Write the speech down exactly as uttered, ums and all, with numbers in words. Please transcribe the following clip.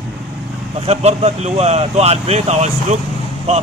فخاف برضك اللي هو تقع على البيت أو على السلوك.